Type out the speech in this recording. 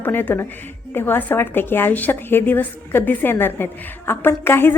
आपण येतो ना, तेव्हा असं वाटतं की आयुष्यात हे दिवस कधीच येणार नाहीत. आपण काही.